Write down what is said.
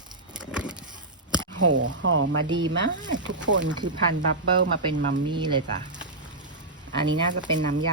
โหห่อมาดีมากทุกคนคือพัน bubble มาเป็นมัมมี่เลยจ้ะ อันนี้น่าจะเป็นน้ำยา